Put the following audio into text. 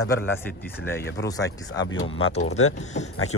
Bir Lacetti sizlarga 1.8 объем motorda. Aka.